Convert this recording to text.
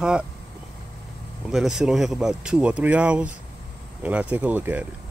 Hot. I'll let it sit on here for about 2 or 3 hours, and I take a look at it.